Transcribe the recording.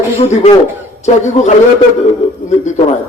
Check দিব, check খালি হাতে দিত না।